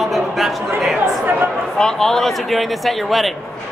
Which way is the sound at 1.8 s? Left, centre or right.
Centre.